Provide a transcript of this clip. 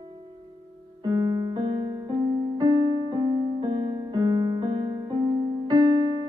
(no speech)